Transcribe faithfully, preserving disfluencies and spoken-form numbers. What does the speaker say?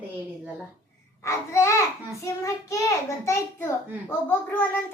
ಹೇಳಿದ್ಲಲ್ಲ. ಆದ್ರೆ ಸಿಂಹಕ್ಕೆ ಗೊತ್ತಾಯ್ತು, ಹ್ಮ್. ಒಬ್ಬೊಬ್ರು ಒಂದೊಂದ್.